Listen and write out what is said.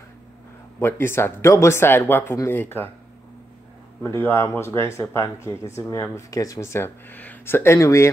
But it's a double side waffle maker. I do almost going to say pancake. You see me, I'm catch myself. So anyway,